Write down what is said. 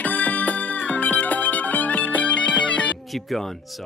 Keep going. So.